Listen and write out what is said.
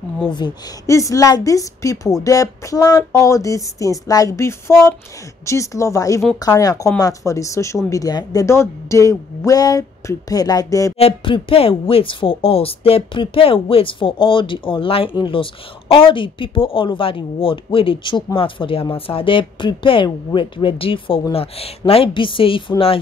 Moving. It's like these people, they plan all these things. Like before Gistlover even carry and come out for the social media, they don't they well prepared. Like they prepare wait for us. They prepare wait for all the online in-laws, all the people all over the world where they choke mouth for their matter. They prepare ready for una. Now it be say if una.